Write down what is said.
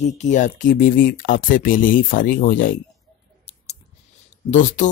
कि आपकी बीवी आपसे पहले ही फारिग हो जाएगी। दोस्तों।